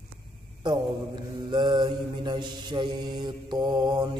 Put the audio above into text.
أعوذ بالله من الشيطان.